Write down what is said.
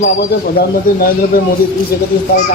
બાબતે પ્રધાનમંત્રી નરેન્દ્રભાઈ મોદી 30, 31 તારીખ.